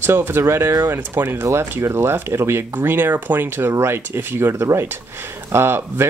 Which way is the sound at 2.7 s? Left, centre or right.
Right.